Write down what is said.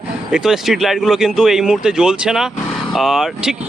দেখতে পাচ্ছেন স্ট্রিট লাইটগুলো কিন্তু এই মুহূর্তে জ্বলছে না। আর ঠিক